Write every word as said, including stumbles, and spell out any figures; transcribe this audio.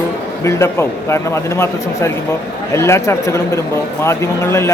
Build-up ആവും. കാരണം അതിന് മാത്രം സംസാരിക്കുമ്പോൾ, എല്ലാ ചർച്ചകളും വരുമ്പോൾ, മാധ്യമങ്ങളിലെല്ലാം.